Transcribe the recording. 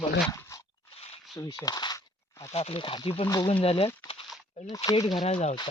बघा सुविषय. आता आपले खाती पण बघून झाल्यात, पहिलं थेट घरा जायचा.